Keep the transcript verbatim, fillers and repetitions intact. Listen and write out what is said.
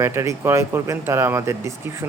Battery ক্রয় করবেন তারা আমাদের ডিসক্রিপশন।